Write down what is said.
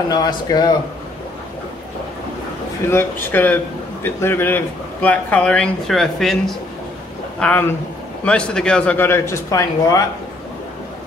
Nice girl. If you look, she's got a little bit of black colouring through her fins. Most of the girls I got are just plain white.